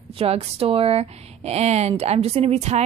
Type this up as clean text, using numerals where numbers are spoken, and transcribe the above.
drugstore, and I'm just going to be tying